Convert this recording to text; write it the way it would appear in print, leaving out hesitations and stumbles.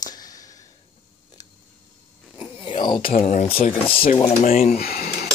I'll turn around so you can see what I mean.